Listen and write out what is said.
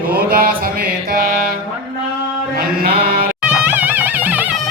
Goda Sametha Mannar.